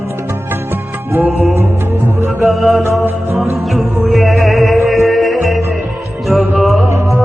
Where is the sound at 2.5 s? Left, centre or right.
Centre.